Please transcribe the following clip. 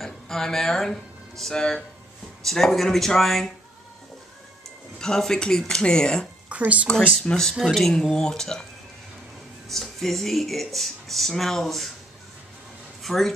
And I'm Aaron. So today we're going to be trying perfectly clear Christmas pudding water. It's fizzy, it smells fruity.